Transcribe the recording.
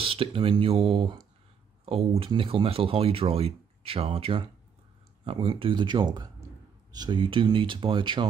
Stick them in your old nickel metal hydride charger. That won't do the job. So you do need to buy a charger.